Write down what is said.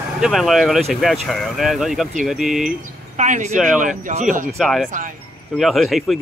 因為我哋個旅程比較長咧，所以今次嗰啲帶嚟嗰啲箱咧用咗用晒啦，仲有佢喜歡。